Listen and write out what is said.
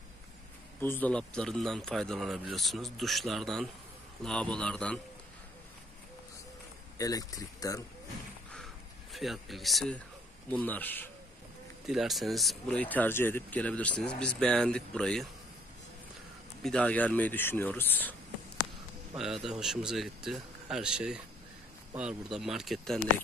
Buzdolaplarından faydalanabiliyorsunuz. Duşlardan, lavabolardan, elektrikten. Fiyat bilgisi bunlar. Dilerseniz burayı tercih edip gelebilirsiniz. Biz beğendik burayı. Bir daha gelmeyi düşünüyoruz. Bayağı da hoşumuza gitti. Her şey var burada. Marketten de.